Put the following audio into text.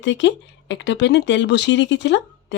থেকে একটা প্যানে তেল বসিয়ে রেখেছিলাম।